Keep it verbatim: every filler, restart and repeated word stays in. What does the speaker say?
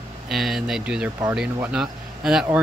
And they do their party and whatnot. And that orange